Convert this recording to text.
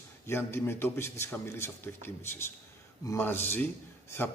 για αντιμετώπιση της χαμηλής αυτοεκτίμησης. Μαζί θα